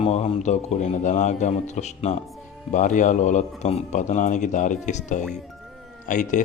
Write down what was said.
మోహంతో కూడిన ధనాగమ తృష్ణ, భార్యాలోలత్వం పతనానికి దారితీస్తాయి. అయితే.